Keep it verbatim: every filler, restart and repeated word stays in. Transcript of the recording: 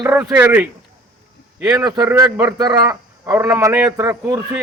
ಎಲ್ಲರೂ ಸೇರಿ ಏನು ಸರ್ವೆಗೆ ಬರ್ತಾರ ಅವ್ರನ್ನ ಮನೆ ಹತ್ರ ಕೂರಿಸಿ.